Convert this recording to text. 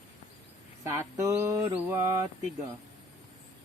Satu, duo, tigo.